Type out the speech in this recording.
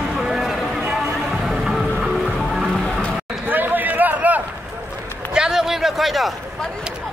Lor, lor. Jadh ŋuin be kɔc dɔ.